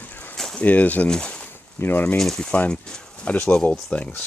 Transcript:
is, and you know what I mean? If you find, I just love old things.